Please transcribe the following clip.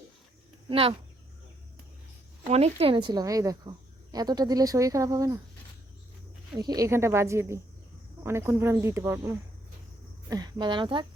না, অনেকটা এনেছিলাম, এই দেখো, এতটা দিলে শরীর খারাপ হবে না? দেখি এইখানটা বাজিয়ে দিই, অনেকক্ষণ পর আমি দিতে পারবো না। বাজানো থাক।